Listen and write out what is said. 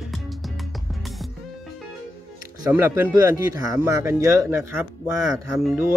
สำหรับเพื่อนๆที่ถามมากันเยอะนะครับว่าทำด้ว